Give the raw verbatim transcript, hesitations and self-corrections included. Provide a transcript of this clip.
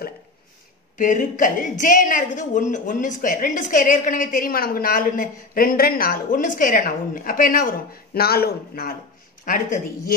பெருக்கல் ஜே என்ன இருக்குது? ஒன்று, ஒன்று ஸ்கொயர், ரெண்டு ஸ்கொயர் ஏற்கனவே தெரியுமா நமக்கு நாலுன்னு? ரெண்டு ரெண்டு நாலு, ஒன்று ஸ்கொயர் என்ன ஒன்று, அப்போ என்ன வரும்? நாலு ஒன்று நாலு. அடுத்தது.